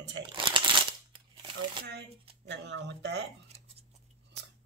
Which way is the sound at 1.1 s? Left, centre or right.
Right.